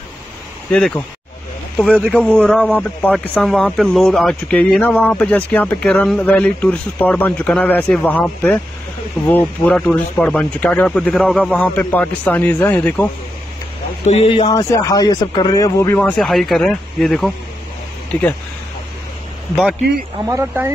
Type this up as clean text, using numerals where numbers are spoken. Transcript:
ये देखो, तो वो देखो वो रहा वहाँ पे पाकिस्तान, वहाँ पे लोग आ चुके हैं। ये ना वहाँ पे जैसे कि यहाँ पे किरण valley tourist spot बन चुका है ना, वैसे वहाँ पे वो पूरा टूरिस्ट स्पॉट बन चुका है। अगर आपको दिख रहा होगा वहाँ पे पाकिस्तानीज हैं, ये देखो। तो ये यहाँ से हाई ये सब कर रहे हैं, वो भी वहाँ से हाई कर रहे हैं, ये देखो, ठीक है। बाकी हमारा टाइम।